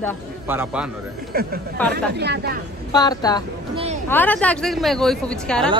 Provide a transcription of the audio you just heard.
Παραπάνω, ρε. Πάρτα. Πάρτα. Άρα εντάξει, δεν είμαι εγώ η φοβητσιάρα.